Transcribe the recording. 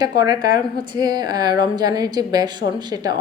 এটা করার কারণ হচ্ছে রমজানের যে বেসন সেটা।